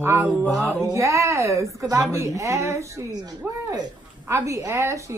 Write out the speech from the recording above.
I love, yes, because I be ashy. What? I be ashy.